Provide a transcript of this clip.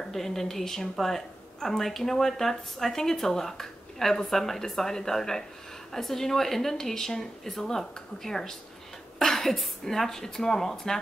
The indentation, but I'm like, you know what, I think it's a look. All of a sudden I decided the other day, I said, you know what, indentation is a look. Who cares? It's normal. It's natural.